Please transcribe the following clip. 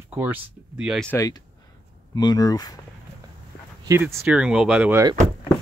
Of course, the EyeSight moonroof, heated steering wheel, by the way.